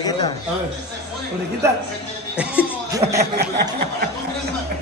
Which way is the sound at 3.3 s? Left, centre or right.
Right.